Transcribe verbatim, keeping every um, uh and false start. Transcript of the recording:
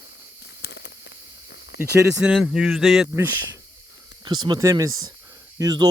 İçerisinin yüzde yetmiş kısmı temiz. yüzde